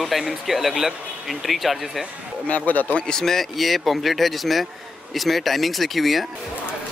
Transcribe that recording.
Timings के अलग अलग एंट्री चार्जेस हैं। मैं आपको बताता हूँ, इसमें ये पॉम्पलेट है जिसमें इसमें टाइमिंग्स लिखी हुई हैं।